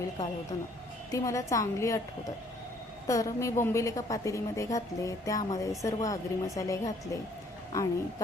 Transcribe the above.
कालवताना ती मला चांगली आठवतात. तर मी बोंबील एका पातेलीमध्ये घातले, त्यामध्ये सर्व आगरी मसाले घातले आणि.